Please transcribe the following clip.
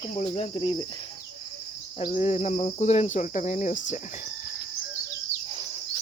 பொழுது தான் தெரியுது அது நம்ம குதிரைன்னு சொல்லிட்டோமேன்னு யோசித்தேன்.